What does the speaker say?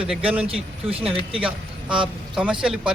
దగ్గర నుంచి చూసిన వ్యక్తిగా ఆ సమస్యలు.